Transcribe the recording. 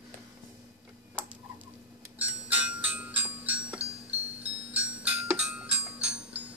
(no speech)